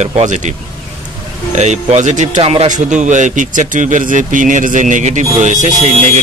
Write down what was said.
Positive. এই পজিটিভটা আমরা শুধু এই পিকচার টিউবের যে পিনের যে নেগেটিভ রয়েছে সেই নেগেটিভ।